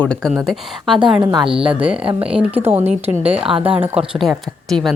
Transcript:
കൊടുക്കുന്നത്. അതാണ് നല്ലത്. എനിക്ക് തോന്നിയിട്ടുണ്ട് അതാണ് കുറച്ചുകൂടി എഫക്റ്റീവ്.